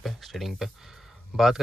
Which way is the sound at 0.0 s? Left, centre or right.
Centre.